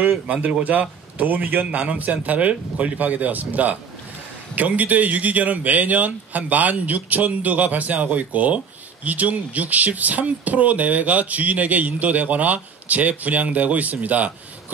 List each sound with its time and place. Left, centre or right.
0.7 s speech: right